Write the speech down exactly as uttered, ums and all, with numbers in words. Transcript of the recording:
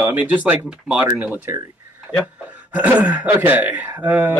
I mean, just like modern military. Yeah. Okay. Uh,